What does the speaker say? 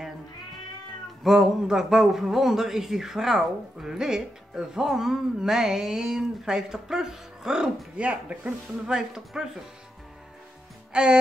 Wonder boven wonder is die vrouw lid van mijn 50-plus groep. Ja, de club van de 50-plussers.